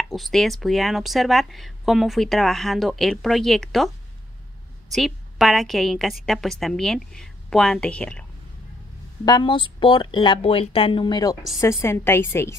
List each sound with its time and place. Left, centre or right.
0.1 s speech: centre
4.9 s speech: centre
9.2 s a woman's voice: centre